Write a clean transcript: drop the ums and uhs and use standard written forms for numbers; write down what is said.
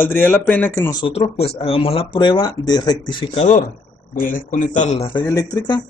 Valdría la pena que nosotros pues hagamos la prueba de rectificador. Voy a desconectar la red eléctrica.